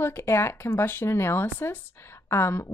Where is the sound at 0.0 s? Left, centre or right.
Left.